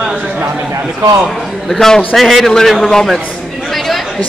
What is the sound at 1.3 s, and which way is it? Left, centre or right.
A man's voice, centre.